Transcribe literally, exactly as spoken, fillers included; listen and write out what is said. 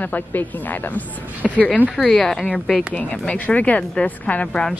Of like baking items. If you're in Korea and you're baking, make sure to get this kind of brown